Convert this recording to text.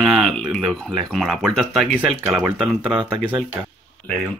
Como la puerta está aquí cerca, la puerta de la entrada está aquí cerca, le di un